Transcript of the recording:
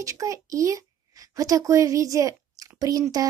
И вот такой в виде принта.